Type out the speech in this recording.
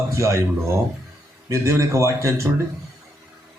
అధ్యాయంలో మీరు దేవుని యొక్క వాక్యాన్ని చూడండి.